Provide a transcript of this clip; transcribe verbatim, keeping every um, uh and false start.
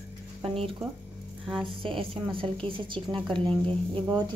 पनीर को हाथ से ऐसे मसल के इसे चिकना कर लेंगे। ये बहुत ही।